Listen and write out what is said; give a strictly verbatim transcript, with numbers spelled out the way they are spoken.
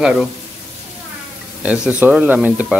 Este es solamente para